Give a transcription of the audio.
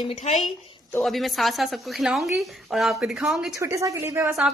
मिठाई तो अभी मैं साथ साथ सबको खिलाऊंगी और आपको दिखाऊंगी। छोटे सा क्लिप है बस आप।